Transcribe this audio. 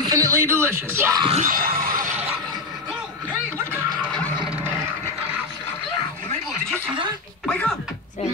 Infinitely delicious. Whoa, hey, what the? Maple, did you see that? Wake up! So.